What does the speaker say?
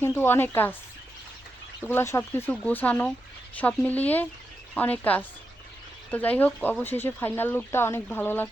কিন্তু অনেক কাজ, এগুলো সব কিছু গোছানো, সব মিলিয়ে অনেক কাজ। তো যাই হোক, অবশেষে ফাইনাল লুকটা অনেক ভালো।